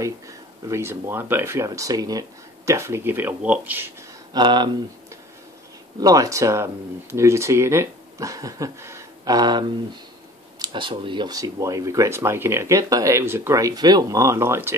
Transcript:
The reason why, but if you haven't seen it, definitely give it a watch. Light nudity in it. That's obviously why he regrets making it again, but it was a great film. I liked it.